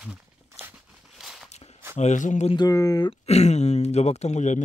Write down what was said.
여성분들 노박덩굴 열매.